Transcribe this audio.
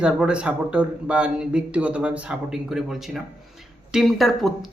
তারপরে সাপোর্টার বা ব্যক্তিগতভাবে সাপোর্টিং করে বলছি না, টিমটার।